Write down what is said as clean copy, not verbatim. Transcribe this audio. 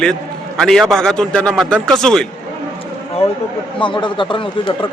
आणि या भागातून त्यांना मतदान कसं होईल? अहो, इथं मांगोड्यात गटर नव्हती, गटर.